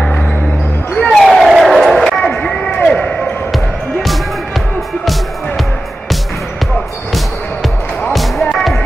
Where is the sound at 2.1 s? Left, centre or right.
Centre.